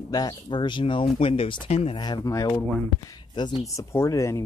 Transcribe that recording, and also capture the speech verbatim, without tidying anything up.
That version of Windows ten that I have in my old one doesn't support it anymore.